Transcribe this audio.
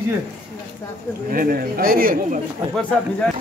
Akbar Saheb.